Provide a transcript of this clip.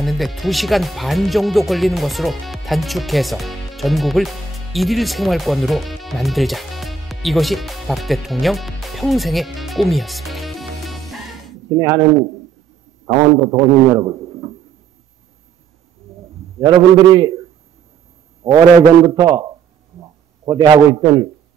가는데 2시간 반 정도 걸리는 것으로 단축해서 전국을 일일 생활권으로 만들자. 이것이 박 대통령 평생의 꿈이었습니다. 친애하는 강원도 도민 여러분, 여러분들이 오래전부터 고대하고 있던